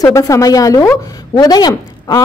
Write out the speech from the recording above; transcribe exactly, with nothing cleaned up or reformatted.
శుభ సమయాలు ఉదయం.